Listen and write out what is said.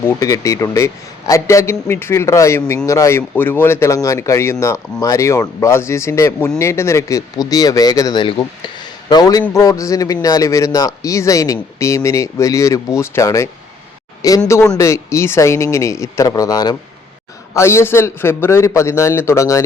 Boot കെട്ടിയിട്ടുണ്ട്. Attacking മിഡ്ഫീൽഡറായും വിങ്ങറായും ഒരുപോലെ തിളങ്ങാൻ കഴിയുന്ന മരിയോൺ ബ്ലാസ്റ്റേഴ്സിന്റെ മുന്നേറ്റ നിരക്ക് പുതിയ വേഗത നൽകും. റൗളിൻ ബ്രോഡ്സിന് പിന്നാലെ വരുന്ന ഈ സൈനിങ് ടീമിന് വലിയൊരു ബൂസ്റ്റാണ്. എന്തുകൊണ്ട് ഈ സൈനിങ്ങിന് ഇത്ര പ്രധാനം? ISL ഫെബ്രുവരി 14-ന് തുടങ്ങാൻ.